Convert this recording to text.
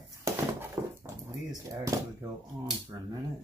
These actually go on for a minute.